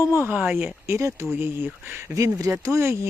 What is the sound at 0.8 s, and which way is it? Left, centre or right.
Speech, right.